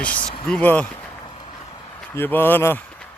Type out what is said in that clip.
Guma jebana.